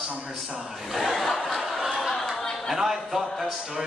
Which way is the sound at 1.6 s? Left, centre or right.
Centre.